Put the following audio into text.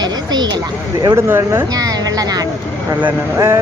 ശ്രീകല. എവിടെ നിന്ന് വരുന്നത്? ഞാൻ വെള്ളനാട്. വെള്ളനാട്.